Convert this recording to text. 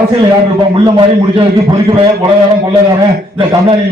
அரசியல் யார் இருப்பா? முள்ள மாதிரி முடிஞ்ச வரைக்கும் பொறுக்கு பையன், கொலகாரன், கொள்ளக்காரன், இந்த கண்ணாடி.